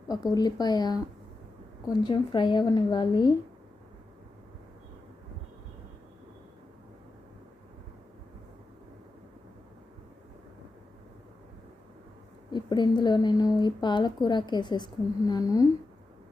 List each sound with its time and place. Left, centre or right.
0.1 s a woman's voice: centre
12.5 s a woman's voice: centre